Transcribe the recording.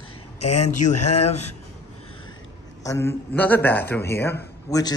And you have another bathroom here, which